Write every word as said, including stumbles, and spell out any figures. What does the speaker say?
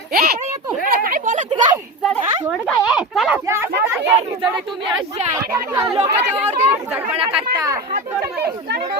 ए, काय बोलत काय? सोड गं, ए, चला. हिजडे तुम्ही अशा लोकांच्या वावरात हिजडपणा करता.